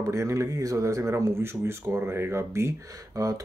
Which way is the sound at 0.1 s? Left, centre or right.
Right.